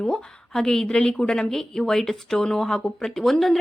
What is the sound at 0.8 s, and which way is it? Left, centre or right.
A woman's voice, left.